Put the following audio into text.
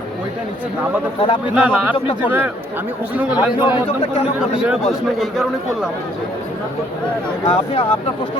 ওইটা নিচ্ছেন না আমাদের। না না, আপনি যেভাবে আমি প্রশ্ন করলেন, গণমাধ্যম কর্মীদের যেভাবে প্রশ্ন এই কারণে করলাম যে আপনি আপনার প্রশ্ন।